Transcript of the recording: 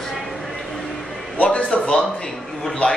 What is the one thing you would like